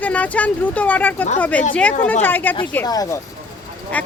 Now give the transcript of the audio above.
না চান দ্রুত অর্ডার করতে হবে যে কোনো জায়গা থেকে। 100 টাকা গজ।